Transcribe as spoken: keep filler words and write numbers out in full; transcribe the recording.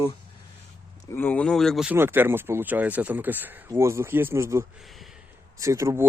Ну, воно якби все одно як термос виходить, там якийсь воздух є між цією трубою.